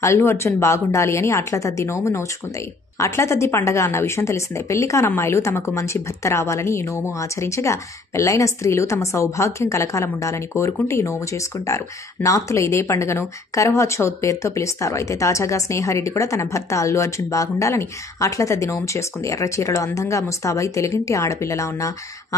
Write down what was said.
అల్లు అర్జున్ బాగుండాలి అని అట్లతద్ది నోము నోచుకుంది. అట్లతద్ది పండగ అన్న విషయం తెలిసిందే. పెళ్లి కానమ్మాయిలు తమకు మంచి భర్త రావాలని ఈ నోము ఆచరించగా, పెళ్లైన స్త్రీలు తమ సౌభాగ్యం కలకాలం ఉండాలని కోరుకుంటూ ఈ నోము చేసుకుంటారు. నార్త్లో ఇదే పండుగను కర్వా చౌత్ పేరుతో పిలుస్తారు. అయితే తాజాగా స్నేహారెడ్డి కూడా తన భర్త అల్లు అర్జున్ బాగుండాలని అట్లతద్ది నోము చేసుకుంది. ఎర్రచీరలో అందంగా ముస్తాబై తెలుగింటి ఆడపిల్లలా ఉన్న